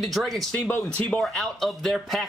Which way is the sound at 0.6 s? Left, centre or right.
Centre.